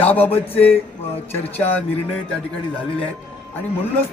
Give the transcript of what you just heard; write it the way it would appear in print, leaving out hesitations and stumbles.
याबाबतचे चर्चा, निर्णय त्या ठिकाणी झालेले आहेत आणि म्हणूनच.